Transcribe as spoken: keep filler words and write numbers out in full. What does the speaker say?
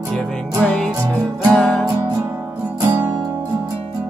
Giving way to that.